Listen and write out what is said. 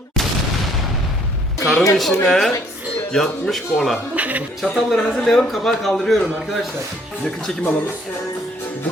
Karın içine yatmış kola. Çatalları hazırlayalım, kapağı kaldırıyorum arkadaşlar. Yakın çekim alalım.